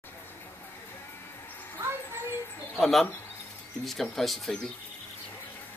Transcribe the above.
Hi, Mum. Can you just come closer, Phoebe?